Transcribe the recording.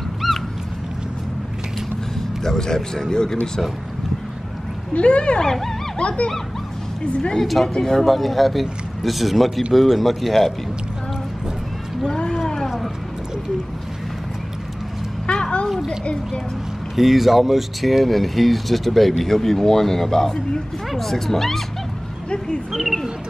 That was Happy saying, yo, give me some. Look! What is It's very Are you talking to everybody, Happy? This is Monkey Boo and Monkey Happy. Oh. Wow. How old is them? He's almost 10 and he's just a baby. He'll be 1 in about 6 months. Look, he's big.